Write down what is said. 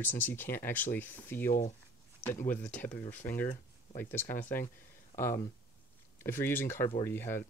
Since you can't actually feel it with the tip of your finger, like this kind of thing. If you're using cardboard, you have